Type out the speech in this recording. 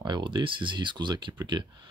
Ah, eu odeio esses riscos aqui, porque